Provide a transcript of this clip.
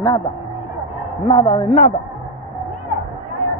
Nada. Nada de nada.